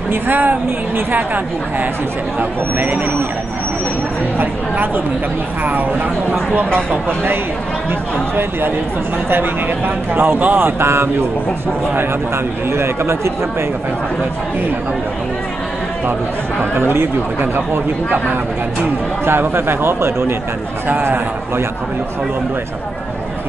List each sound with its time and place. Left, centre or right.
0.1 s a woman's voice: right
4.4 s speech: right
6.3 s a woman's voice: right
8.4 s speech: right
10.1 s speech: right
12.7 s speech: right
16.8 s speech: right
19.2 s speech: right
20.9 s a woman's voice: right